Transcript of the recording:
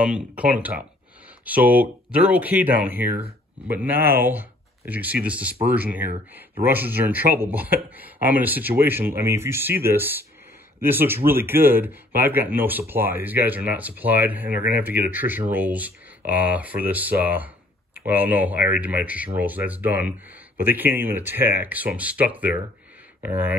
Konotop. So they're okay down here, but now, as you can see this dispersion here, the Russians are in trouble, but I'm in a situation, I mean, if you see this, this looks really good, but I've got no supply. These guys are not supplied, and they're going to have to get attrition rolls for this. Well, no, I already did my attrition rolls, so that's done. But they can't even attack, so I'm stuck there. All right.